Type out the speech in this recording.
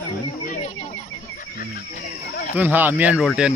Tun ha main role te.